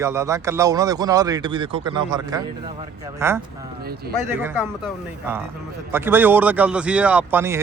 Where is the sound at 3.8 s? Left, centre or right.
Right.